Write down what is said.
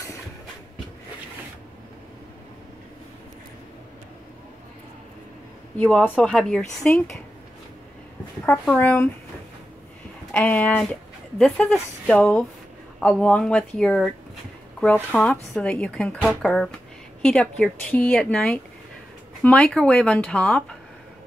You also have your sink, prep room, and this is a stove along with your grill top so that you can cook or heat up your tea at night. Microwave on top.